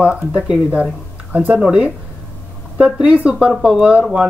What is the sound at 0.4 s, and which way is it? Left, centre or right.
Speech, centre.